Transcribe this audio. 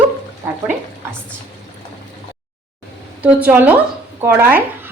তারপরে আসছি। তো চলো কড়ায়।